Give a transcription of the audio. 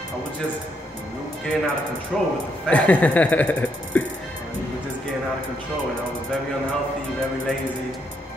I was just getting out of control with the fat. We were just getting out of control, and I was very unhealthy, very lazy.